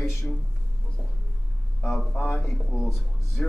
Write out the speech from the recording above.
Of I equals 0.